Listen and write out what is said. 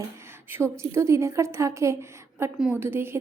সবজি তো দিনেকার থাকে, বাট মধু দিয়ে।